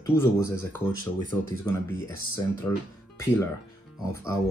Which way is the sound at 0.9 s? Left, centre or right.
Right.